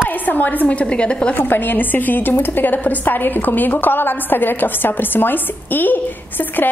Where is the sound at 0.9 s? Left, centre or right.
Centre.